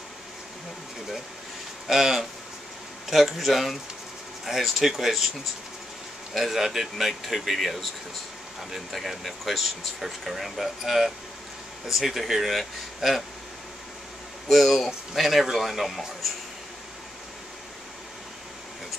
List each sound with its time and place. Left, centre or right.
1.9 s speech: centre
6.3 s speech: centre
14.5 s speech: centre